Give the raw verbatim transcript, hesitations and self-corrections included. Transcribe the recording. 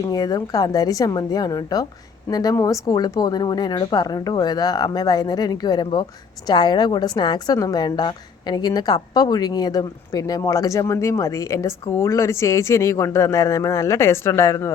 പുഴുങ്ങിയതും കാന്താരി ചമ്മന്തിയാണ് കേട്ടോ. ഇന്നെന്റെ മോൻ സ്കൂളിൽ പോകുന്നതിന് മുന്നേ എന്നോട് പറഞ്ഞിട്ട് പോയതാണ്, അമ്മ വൈകുന്നേരം എനിക്ക് വരുമ്പോൾ ചായയുടെ കൂടെ സ്നാക്സ് ഒന്നും വേണ്ട, എനിക്കിന്ന് കപ്പ പുഴുങ്ങിയതും പിന്നെ മുളക് ചമ്മന്തിയും മതി. എന്റെ സ്കൂളിലൊരു ചേച്ചി എനിക്ക് കൊണ്ടു തന്നായിരുന്നു അമ്മ, നല്ല ടേസ്റ്റ് ഉണ്ടായിരുന്നു.